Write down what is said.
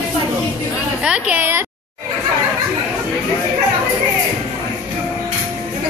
Okay, that's.